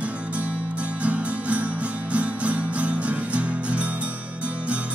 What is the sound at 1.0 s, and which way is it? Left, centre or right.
Music, right.